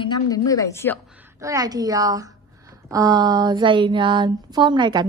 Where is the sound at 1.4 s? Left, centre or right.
Centre.